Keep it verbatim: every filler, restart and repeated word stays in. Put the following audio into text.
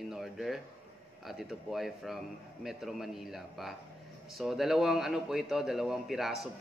In order. At ito po ay from Metro Manila pa. So dalawang ano po ito, dalawang piraso.